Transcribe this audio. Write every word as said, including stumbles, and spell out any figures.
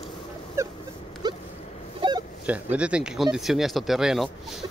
Cioè, vedete in che condizioni è sto terreno?